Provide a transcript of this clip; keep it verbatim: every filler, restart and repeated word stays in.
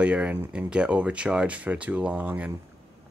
And, and get overcharged for too long and.